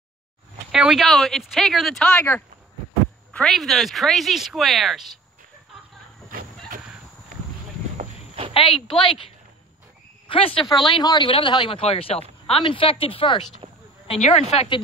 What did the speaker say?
Here we go. It's Tigger the Tiger. Crave those crazy squares. Hey, Blake, Christopher, Lane Hardy, whatever the hell you want to call yourself. I'm infected first, and you're infected.